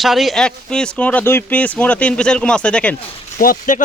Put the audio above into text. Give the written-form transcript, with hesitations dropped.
শাড়ি এক পিস, কোনোটা দুই পিস, কোনোটা তিন পিস এরকম আছে। দেখেন প্রত্যেকটা।